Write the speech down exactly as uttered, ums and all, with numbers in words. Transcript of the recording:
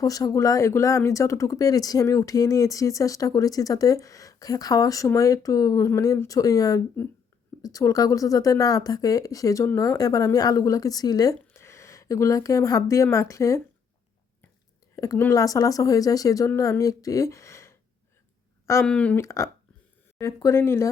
খোসাগুলা এগুলা আমি যতটুকু পেরেছি আমি উঠিয়ে নিয়েছি। চেষ্টা করেছি যাতে খাওয়ার সময় একটু মানে ছোলকাগুলো যাতে না থাকে সেজন্য। এবার আমি আলুগুলাকে ছিলে এগুলাকে হাত দিয়ে মাখলে একদম লাসা লাসা হয়ে যায়, সেজন্য আমি একটি আম করে নিলাম।